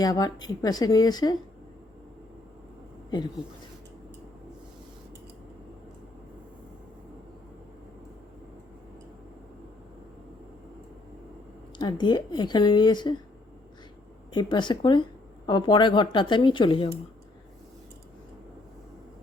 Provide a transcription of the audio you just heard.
আবার এই পাশে নিয়ে এসে এরকম করে। আর দিয়ে এখানে নিয়ে এসে এই পাশে করে আবার পরের ঘরটাতে আমি চলে যাব।